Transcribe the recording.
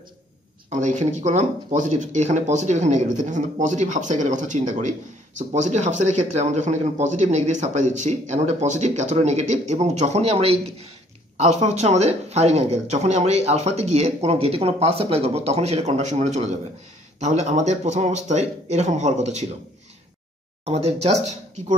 আমরা এখানে কি করলাম, পজিটিভ, এখানে পজিটিভ, এখানে negative. Positive half সাইকেলের কথা চিন্তা করি। So positive half সাইকেলের ক্ষেত্রে আমরা যখন এখানে positive negative supply দিচ্ছি, অ্যানোডে পজিটিভ, ক্যাথোডে নেগেটিভ, এবং যখনই আমরা এই আলফা হচ্ছে আমাদের ফায়ারিং অ্যাঙ্গেল, যখনই আমরা এই আলফাতে গিয়ে কোনো গেটে কোনো পালস সাপ্লাই করবো তখনই সেটা কন্ডাকশন মোডে চলে যাবে। তাহলে আমাদের প্রথম অবস্থায় এরকম হওয়ার কথা ছিল। আমাদের জাস্ট কি।